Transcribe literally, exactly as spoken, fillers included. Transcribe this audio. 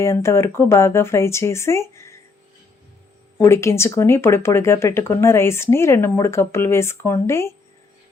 వరకు బాగా ఫ్రై చేసి ఉడికించుకుని పొడి పొడిగా పెట్టుకున్న రైస్ని రెండు మూడు కప్పులు వేసుకోండి.